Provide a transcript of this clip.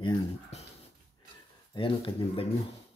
Ayan. Ayan ang kanyang banyo.